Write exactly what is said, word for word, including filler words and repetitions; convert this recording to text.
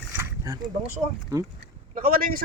Yan. Yung bangus oh. Hmm? Nakawala yung isa.